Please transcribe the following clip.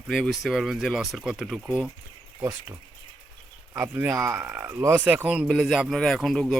আপনি বুঝতে পারবেন যে লসের কতটুকু কষ্ট। আপনি লস এখন বলে যে আপনারা এখন রোগ।